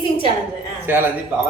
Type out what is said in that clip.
Challenge. Challenge. இப்போ.